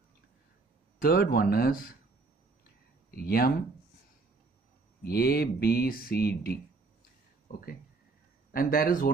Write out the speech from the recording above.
Third one is M A B C D. Okay, and there is